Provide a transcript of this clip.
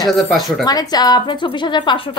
হাজার 500 টাকা। মানে আপনার 24,500।